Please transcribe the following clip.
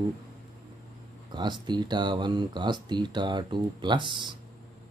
Cos theta 1 cos theta 2 plus.